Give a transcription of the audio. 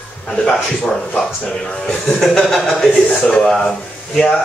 And the batteries were in the clocks now, you know what I mean? Yeah. So, yeah.